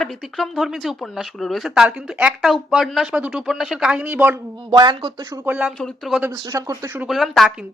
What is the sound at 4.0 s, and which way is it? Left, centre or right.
Speech, right.